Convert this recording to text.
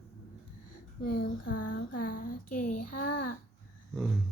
1 2 3 4 5 อืม